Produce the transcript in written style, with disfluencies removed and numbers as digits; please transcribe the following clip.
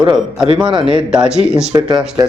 सौरभ अभिमानाने दाजी इन्स्पेक्टर असल्याचे.